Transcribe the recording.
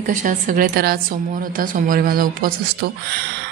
कशा सगळे? तर आज सोमवार होता, सोमवारी माझा उपवास असतो.